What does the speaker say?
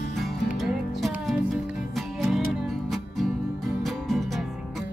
Lake Charles, Louisiana.